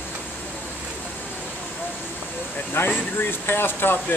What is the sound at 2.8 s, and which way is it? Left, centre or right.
Speech, left.